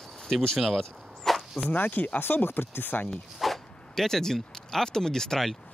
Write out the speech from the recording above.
Ты будешь виноват. Знаки особых предписаний. 5.1. Автомагистраль.